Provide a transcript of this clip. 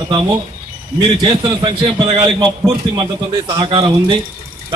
మీరు చేస్తున్న సంక్షేమ పథకాలకి మా పూర్తి మద్దతు ఉంది, సహకారం ఉంది.